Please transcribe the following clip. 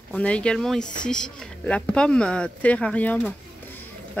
On a également ici la pomme terrarium.